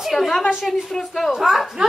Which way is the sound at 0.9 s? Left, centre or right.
Centre.